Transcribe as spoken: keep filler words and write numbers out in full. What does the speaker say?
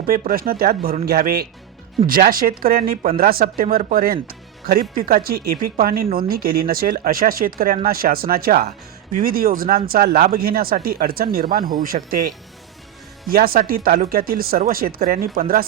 सोपे प्रश्न त्यात भरून घ्यावे. ज्या शेतकऱ्यांनी पंधरा सप्टेंबरपर्यंत खरीप पिकाची एपिक पाहणी नोंदणी केली नसेल, अशा शेतकऱ्यांना शासनाच्या विविध योजनांचा लाभ घेण्यासाठी अडचण निर्माण होऊ शकते. यासाठी तालुक्यातील सर्व शेतकऱ्यांनी पंधरा.